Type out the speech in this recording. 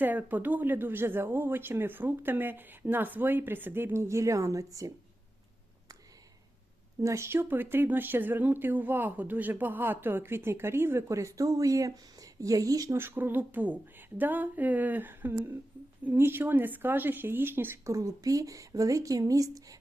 Це по догляду вже за овочами, фруктами на своїй присадибній діляночці. На що потрібно ще звернути увагу? Дуже багато квітникарів використовує яєчну шкарлупу. Да, нічого не скажеш, яєчній шкарлупі великий вміст.